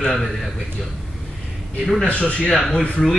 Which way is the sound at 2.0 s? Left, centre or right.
Left.